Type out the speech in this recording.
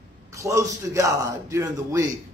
close to God during the week.